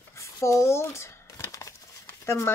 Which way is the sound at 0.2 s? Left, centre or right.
Left.